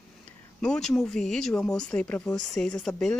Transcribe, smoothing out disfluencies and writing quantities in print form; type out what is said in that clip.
No último vídeo eu mostrei pra vocês essa beleza.